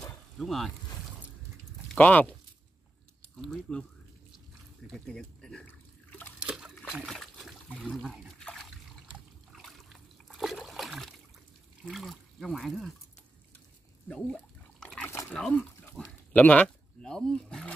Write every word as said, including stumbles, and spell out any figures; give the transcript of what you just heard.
Đúng rồi. Có không? Không biết luôn. Cái giật cái giật. Ra ngoài nữa. Đủ. Lụm. Lụm hả? Lụm.